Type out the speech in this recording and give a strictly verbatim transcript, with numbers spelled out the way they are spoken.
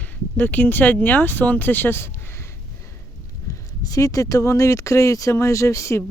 До кінця дня сонце зараз світить, то вони відкриються майже всі.